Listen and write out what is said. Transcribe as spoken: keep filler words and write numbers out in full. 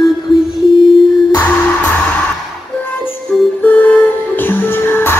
With you. Let's Can we talk?